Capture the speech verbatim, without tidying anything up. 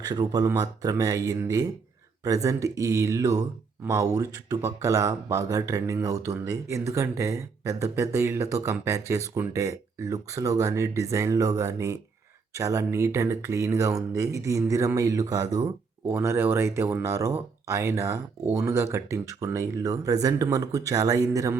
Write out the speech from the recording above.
లక్ష రూపాయలు మాత్రమే అయ్యింది. ప్రజెంట్ ఈ ఇల్లు మా ఊరి చుట్టుపక్కల బాగా ట్రెండింగ్ అవుతుంది. ఎందుకంటే పెద్ద పెద్ద ఇళ్లతో కంపేర్ చేసుకుంటే లుక్స్లో కానీ డిజైన్లో కానీ చాలా నీట్ అండ్ క్లీన్గా ఉంది. ఇది ఇందిరమ్మ ఇల్లు కాదు, ఓనర్ ఎవరైతే ఉన్నారో ఆయన ఓన్గా కట్టించుకున్న ఇల్లు. ప్రజెంట్ మనకు చాలా ఇందిరమ్మ.